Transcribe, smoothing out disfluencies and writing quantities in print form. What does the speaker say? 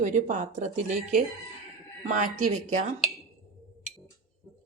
ഒരു പാത്രത്തിലേക്ക് മാറ്റി വയ്ക്കാം.